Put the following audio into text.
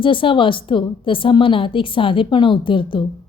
जसा वाचतो तसा मनात एक साधेपणा उतरतो.